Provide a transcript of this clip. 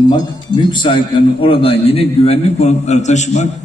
Mülk sahiplerini oradan yine güvenli konutlara taşımak.